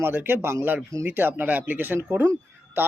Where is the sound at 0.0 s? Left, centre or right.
Right.